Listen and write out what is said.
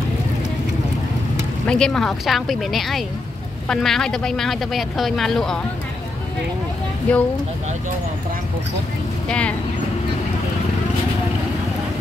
មិនគេមករកខ្យងពីម្នាក់អីប៉ិនមកហើយទៅវិញមកហើយទៅវិញអត់ឃើញមកលក់ហ៎យូរ ចូលមក5គុត ចា។